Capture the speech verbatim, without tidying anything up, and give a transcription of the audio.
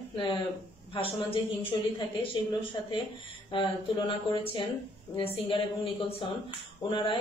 ভাসমান যে হিমশৈলী থাকে সেগুলোর সাথে তুলনা করেছেন সিঙ্গার এবং নিকোলসন। ওনারা।